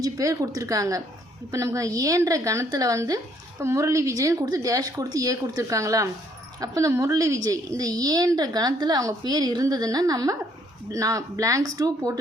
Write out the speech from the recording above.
5 பேர் கொடுத்துருக்காங்க. இப்போ நமக்கு ஏன்ற கணத்தில் வந்து இப்போ முரளி விஜய்னு கொடுத்து டேஷ் கொடுத்து ஏ கொடுத்துருக்காங்களா? அப்போ இந்த முரளி விஜய் இந்த ஏன்ற கணத்தில் அவங்க பேர் இருந்ததுன்னா நம்ம நான் பிளாங்க்ஸ் 2 போட்டு.